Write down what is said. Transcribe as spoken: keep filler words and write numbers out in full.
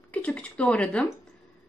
Küçük küçük doğradım.